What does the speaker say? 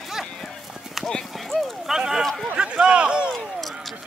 Touchdown. Good job.